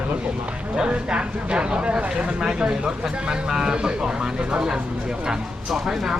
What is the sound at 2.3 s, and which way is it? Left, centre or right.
Speech, centre.